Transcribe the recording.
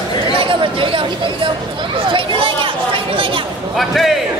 Leg over. There you go. There you go. Straighten your leg out. Straighten your leg out.